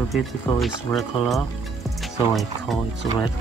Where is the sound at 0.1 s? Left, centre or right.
Centre.